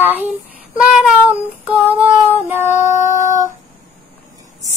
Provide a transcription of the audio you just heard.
Dahil mayroon corona.